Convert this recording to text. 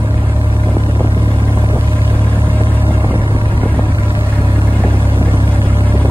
(no speech)